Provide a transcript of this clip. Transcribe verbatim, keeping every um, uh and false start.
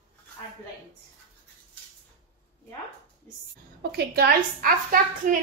I blend. Yeah. This. Okay guys, after cleaning.